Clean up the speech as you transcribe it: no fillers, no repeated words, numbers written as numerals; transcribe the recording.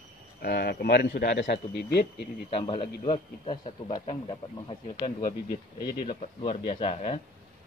Kemarin sudah ada satu bibit, ini ditambah lagi dua, kita satu batang dapat menghasilkan dua bibit. Ya, jadi luar biasa ya.